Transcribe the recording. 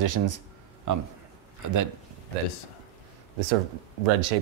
Positions that this sort of red shape.